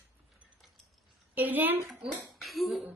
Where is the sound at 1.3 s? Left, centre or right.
Right.